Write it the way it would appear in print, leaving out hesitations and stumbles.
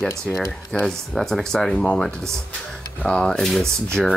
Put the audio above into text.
Gets here, because that's an exciting moment in this journey.